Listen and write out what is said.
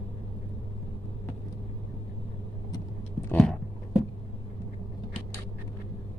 Yeah.